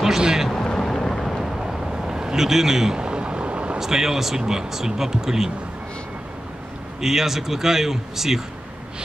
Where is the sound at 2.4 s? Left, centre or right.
Centre.